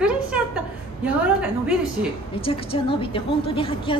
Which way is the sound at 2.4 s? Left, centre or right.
Centre.